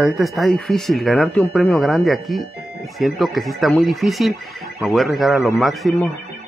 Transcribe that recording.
Ahorita está difícil ganarte un premio grande aquí. Siento que sí está muy difícil. Me voy a arriesgar a lo máximo.